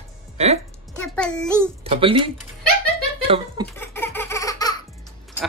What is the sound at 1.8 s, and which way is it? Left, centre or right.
Speech, centre.